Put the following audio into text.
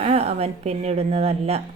അവൻ പിന്നിടുന്നതല്ല.